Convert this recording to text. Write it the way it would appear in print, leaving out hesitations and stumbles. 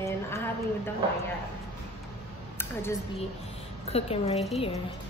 And I haven't even done that yet. I just be cooking right here.